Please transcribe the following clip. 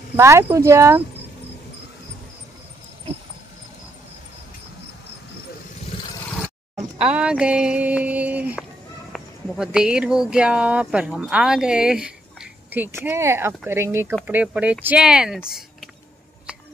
Bye पूजा। हम आ गए, बहुत देर हो गया पर हम आ गए। ठीक है, अब करेंगे कपड़े वपड़े चेंज।